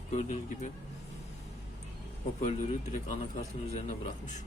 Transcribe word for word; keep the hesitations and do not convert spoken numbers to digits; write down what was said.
Gördüğünüz gibi hoparlörü direkt anakartın üzerine bırakmış.